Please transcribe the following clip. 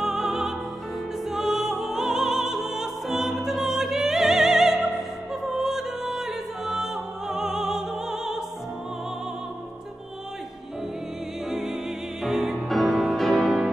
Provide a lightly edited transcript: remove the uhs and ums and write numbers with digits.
За голосом твоїм, вдаль за голосом твоїм.